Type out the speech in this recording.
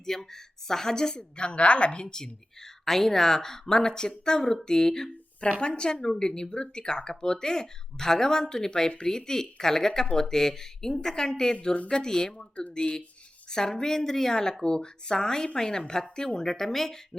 సహజ సిద్ధంగా లభించింది. అయినా మన చిత్తవృత్తి ప్రపంచం నుండి నివృత్తి కాకపోతే, భగవంతునిపై ప్రీతి కలగకపోతే ఇంతకంటే దుర్గతి ఏముంటుంది? సర్వేంద్రియాలకు సాయి పైన భక్తి ఉండటమే.